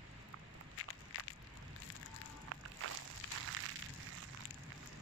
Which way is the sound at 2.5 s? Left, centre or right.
Right.